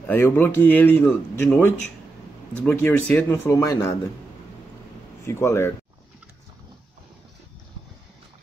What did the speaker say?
Aí eu bloqueei ele de noite, desbloqueei hoje cedo, não falou mais nada. Fico alerta.